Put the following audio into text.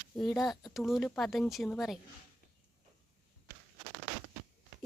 ഈട തുളുവിൽ പതഞ്ച് എന്ന് പറയും.